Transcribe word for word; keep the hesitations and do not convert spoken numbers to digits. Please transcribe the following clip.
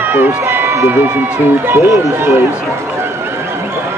First Division two boys race.